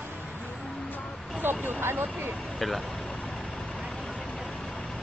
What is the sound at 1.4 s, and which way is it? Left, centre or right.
Speech, right.